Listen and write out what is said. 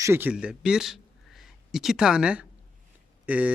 Şu şekilde bir, iki tane.